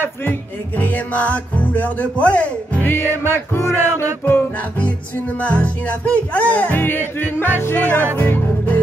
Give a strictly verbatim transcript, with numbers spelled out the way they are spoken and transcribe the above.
Afrique. Et gris est ma couleur de peau. Gris est ma couleur de peau. La vie est une machine à fric. Allez. La vie est une machine à fric.